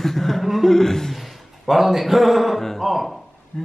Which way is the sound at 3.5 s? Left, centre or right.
Centre.